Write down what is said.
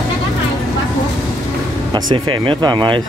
Mas sem fermento vai mais.